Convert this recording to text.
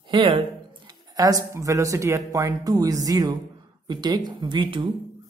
Here, as velocity at point 2 is 0, we take V2.